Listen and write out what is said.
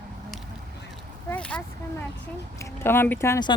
Ben askımı açayım. Tamam, bir tane sana.